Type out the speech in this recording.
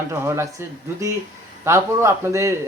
গানটা ভালো লাগছে। যদি তারপরও আপনাদের।